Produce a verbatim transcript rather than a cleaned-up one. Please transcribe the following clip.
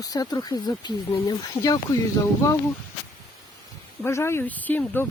Все трохи з запізненням. Дякую за увагу. Бажаю всім доброго.